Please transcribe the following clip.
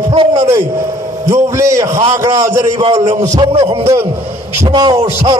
फ्लंनानै दुब्लि हाग्रा जेरैबा लोमसावनो हमदों सोमावसार।